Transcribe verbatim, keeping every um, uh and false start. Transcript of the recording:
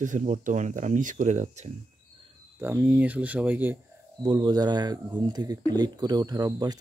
বর্তমানে তারা মিস করে যাচ্ছেন। তো আমি আসলে সবাইকে বলবো, যারা ঘুম থেকে একটু লেট করে ওঠার অভ্যাস।